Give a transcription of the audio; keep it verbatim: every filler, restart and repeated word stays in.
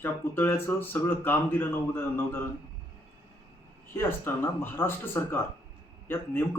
ह्या पुतळ्याचं सगळं काम दिलं नौद नौदलाने. हे असताना महाराष्ट्र सरकार यात नेमकं.